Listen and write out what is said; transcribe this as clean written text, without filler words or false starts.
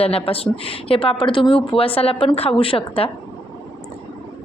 साबुदाण्यापासून. हे पापड तुम्ही उपवासाला पण खाऊ शकता.